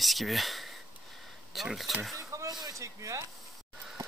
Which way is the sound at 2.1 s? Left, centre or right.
Right.